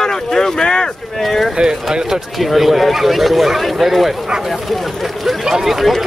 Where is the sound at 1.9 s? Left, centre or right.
Right.